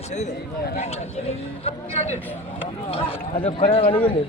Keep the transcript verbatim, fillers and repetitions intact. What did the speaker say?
అది ఒక్కరే.